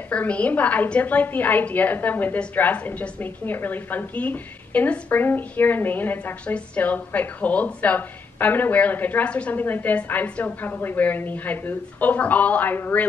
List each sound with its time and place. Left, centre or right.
0.1 s a woman's voice: centre